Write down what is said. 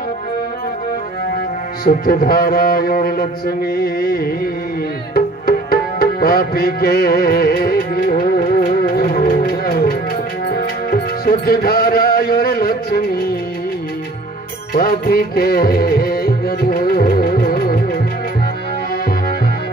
सुत धारा और लक्ष्मी पापी के घर हो। सुत धारा और लक्ष्मी पापी के घर हो।